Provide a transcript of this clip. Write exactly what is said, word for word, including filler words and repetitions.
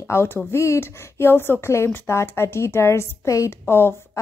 Out of it. He also claimed that Adidas paid off.